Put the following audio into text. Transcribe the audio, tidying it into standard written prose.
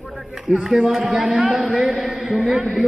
इसके बाद ज्ञानेंद्र रेड सुमित।